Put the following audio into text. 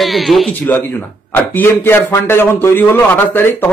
একটা জোকই ছিল আর কিছু না। আর পিএম কেয়ার ফান্ডটা যখন তৈরি হলো 28 তারিখ, তখন।